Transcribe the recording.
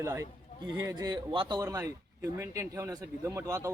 आहे की हे जे वातावरण आहे ते मेंटेन ठेवण्यासाठी दमट वातावरण.